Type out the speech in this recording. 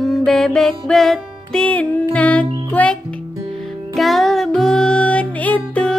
Bebek betina kwek, kalbun itu.